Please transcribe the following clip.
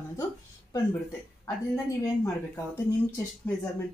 ಅನ್ನೋದು ಬಂದ್ಬಿಡುತ್ತೆ. ಅದರಿಂದ ನೀವೇನು ಮಾಡಬೇಕಾಗುತ್ತೆ, ನಿಮ್ಮ ಚೆಸ್ಟ್ ಮೆಜರ್ಮೆಂಟ್.